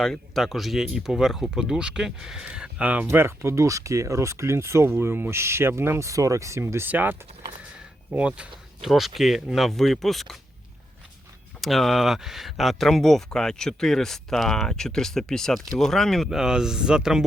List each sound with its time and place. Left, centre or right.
0.0 s speech: centre; by 3.1 s right
3.1 s speech: right
6.1 s speech: right
6.8 s speech: right
8.1 s speech: centre
8.8 s speech: centre
11.6 s speech: centre
16.3 s speech: centre